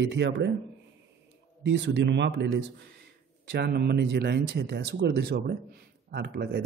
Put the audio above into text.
અહીંથી આપણે ડી સુધીનું માપ લઈ લઈશું. 4 નંબરની જે લાઈન છે ત્યાં શું કરી દઈશું આપણે? આર્ક લગાવી.